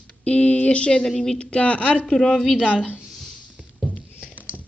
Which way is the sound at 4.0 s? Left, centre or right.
Left.